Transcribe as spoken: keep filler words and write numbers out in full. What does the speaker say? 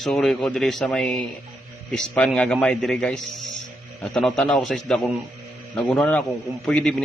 Suri ko diri sa may ispan nga gamay diri, guys. Tanaw-tanaw ko sa isda kung naguna na kung, kung pwede.